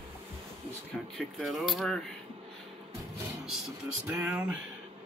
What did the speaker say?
Just kind of kick that over. Set this down.